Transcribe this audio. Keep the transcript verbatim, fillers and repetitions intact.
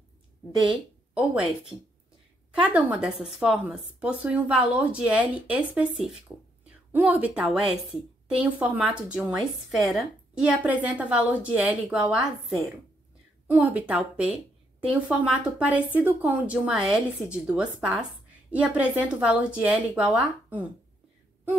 D ou F. Cada uma dessas formas possui um valor de L específico. Um orbital S tem o formato de uma esfera e apresenta valor de L igual a zero. Um orbital P tem o formato parecido com o de uma hélice de duas pás e apresenta o valor de L igual a um. Um